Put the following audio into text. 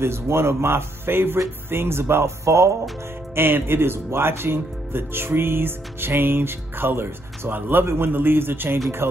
Is one of my favorite things about fall, and it is watching the trees change colors. So I love it when the leaves are changing colors.